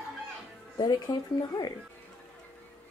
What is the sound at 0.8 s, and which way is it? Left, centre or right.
Speech, left.